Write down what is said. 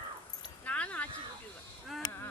நானும் ஆச்சி ஊட்டிடுவேன்.